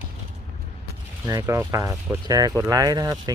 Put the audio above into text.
ยังไงก็ฝากกดแชร์กดไลค์นะครับเป็น